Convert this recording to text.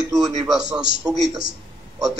যেহেতু নির্বাচন স্থগিত আছে।